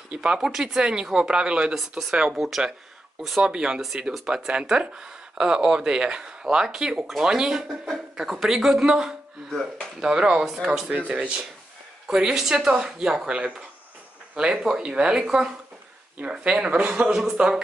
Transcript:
I papučice, njihovo pravilo je da se to sve obuče u sobi i onda se ide u spa centar. Ovde je Laki, uklonji, kako prigodno. Da. Dobro, ovo kao što vidite već korišće to, jako je lepo. Lepo i veliko. Ima fen, vrlo važna stavka.